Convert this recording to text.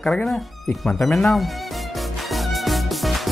අරගෙන ඉක්මනටම එන්නම්.